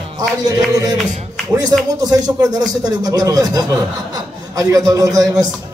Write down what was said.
ありがとうございます。お兄さん、もっと最初から鳴らしてたらよかったのに。ありがとうございます。